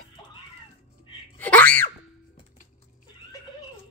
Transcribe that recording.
Ah!